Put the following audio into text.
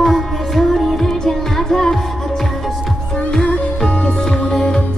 소리를 질러도 어쩔 수 없어. 나 이렇게 손을.